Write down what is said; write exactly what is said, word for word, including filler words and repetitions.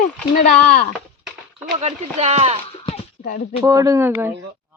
என்னடா சும்மா கடிச்சிருச்சா? போடுங்க guys.